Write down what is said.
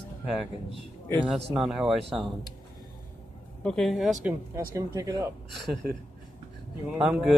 Package. And that's not how I sound. Okay, ask him. Ask him to pick it up. You wanna I'm good.